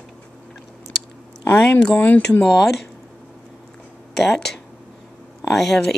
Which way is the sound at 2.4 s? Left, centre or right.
Centre.